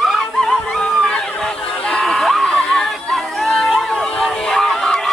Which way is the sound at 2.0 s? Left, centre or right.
Centre.